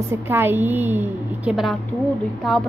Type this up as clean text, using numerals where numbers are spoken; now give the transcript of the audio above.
Você cair e quebrar tudo e tal.